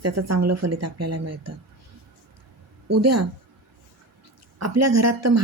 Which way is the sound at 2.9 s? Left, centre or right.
Right.